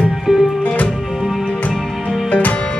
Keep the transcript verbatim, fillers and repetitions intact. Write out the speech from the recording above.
(no speech)